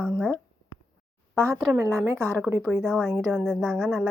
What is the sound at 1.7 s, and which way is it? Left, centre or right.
Speech, right.